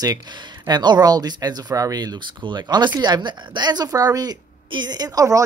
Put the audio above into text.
Sick. And overall, this Enzo Ferrari looks cool. Like honestly, the Enzo Ferrari in overall.